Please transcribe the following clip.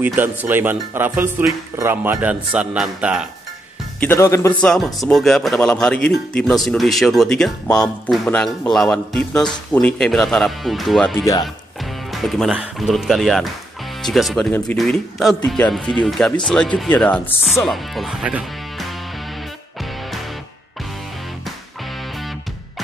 Witan Sulaeman, Rafael Struick, Ramadhan Sananta. Kita doakan bersama semoga pada malam hari ini Timnas Indonesia U23 mampu menang melawan Timnas Uni Emirat Arab U23. Bagaimana menurut kalian? Jika suka dengan video ini, nantikan video kami selanjutnya dan salam olahraga.